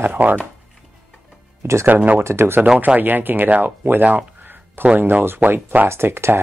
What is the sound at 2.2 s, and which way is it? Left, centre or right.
Speech, right.